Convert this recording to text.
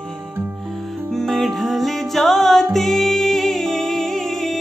मैं ढल जाती।